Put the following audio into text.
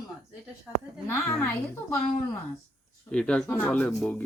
না না, এ তো বাঙুর মাছ। এটাকে বলে বগি।